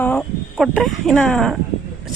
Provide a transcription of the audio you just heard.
ಕೊಟ್ಟರೆ ಇನ್ನು.